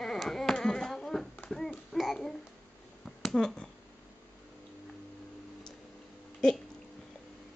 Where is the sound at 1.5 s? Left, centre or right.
Centre.